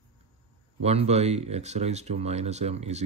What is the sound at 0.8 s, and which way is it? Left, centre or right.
Speech, centre.